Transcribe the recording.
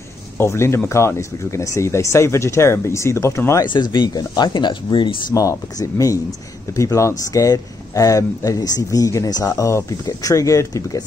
Of Linda McCartney's, which we're going to see, they say vegetarian, but you see the bottom right, it says vegan. I think that's really smart because it means that people aren't scared. They see vegan, it's like, oh, people get triggered, people get